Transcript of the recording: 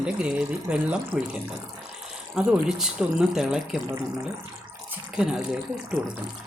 Gravy വെള്ളം ഒഴിക്കേണ്ടത്. അത് ഒഴിച്ചിട്ടൊന്ന് തിളയ്ക്കുമ്പോൾ നമ്മൾ ചിക്കൻ അതിലേക്ക് ഇട്ട് കൊടുക്കണം.